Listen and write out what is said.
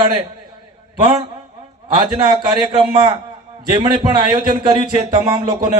પણ આજના કાર્યક્રમમાં જેમણે પણ આયોજન કર્યું છે તમામ લોકોને.